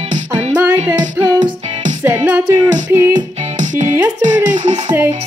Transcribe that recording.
On my bedpost, said not to repeat yesterday's mistakes.